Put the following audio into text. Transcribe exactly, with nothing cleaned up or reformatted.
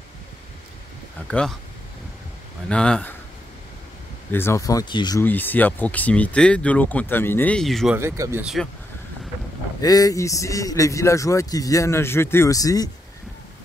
D'accord? On a les enfants qui jouent ici à proximité de l'eau contaminée. Ils jouent avec, bien sûr. Et ici, les villageois qui viennent jeter aussi.